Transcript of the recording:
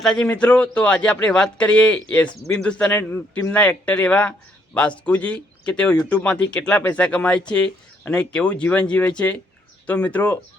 માતાજી મિત્રો, તો આજે આપણે વાત કરીએ એસબી હિન્દુસ્તાની ટીમના એક્ટર એવા બાસ્કુજી કે તેઓ યુટ્યુબમાંથી કેટલા પૈસા કમાય છે અને કેવું જીવન જીવે છે. તો મિત્રો.